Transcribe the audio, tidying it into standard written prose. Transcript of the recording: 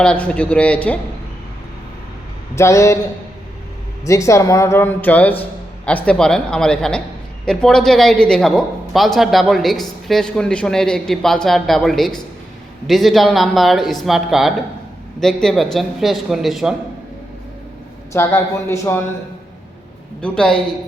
করার সুযোগ রয়েছে। যাদের Gixxer monotone choice, আসতে পারেন আমার এখানে। এরপরে যে গাড়িটি দেখাবো, Pulsar double disc, fresh কন্ডিশনের একটি Pulsar double disc, digital number, smart card, দেখতে পাচ্ছেন ফ্রেশ কন্ডিশন, চাকার কন্ডিশন দুটাই।